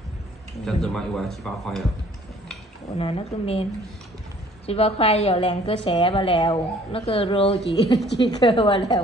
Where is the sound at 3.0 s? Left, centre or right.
Centre.